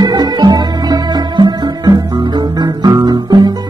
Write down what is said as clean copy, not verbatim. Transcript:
(no speech)